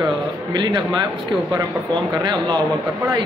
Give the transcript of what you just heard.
मिली नगमा है उसके ऊपर हम परफॉर्म कर रहे हैं। अल्लाह अकबर, बड़ा ही।